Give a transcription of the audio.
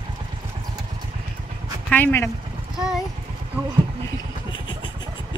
Hi madam. Hi.